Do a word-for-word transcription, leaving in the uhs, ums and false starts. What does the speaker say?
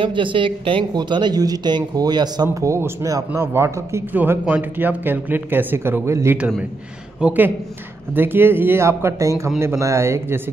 अब जैसे एक टैंक होता है ना, यूजी टैंक हो या सम्प हो, उसमें अपना वाटर की जो है क्वांटिटी आप कैलकुलेट कैसे करोगे लीटर में। ओके, देखिए ये आपका टैंक हमने बनाया है एक, जैसे।